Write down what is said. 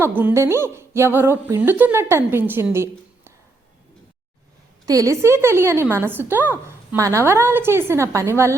గుండెని ఎవరో పిండుతున్నట్టు అనిపించింది. తెలిసి తెలియని మనసుతో మనవరాలు చేసిన పని వల్ల.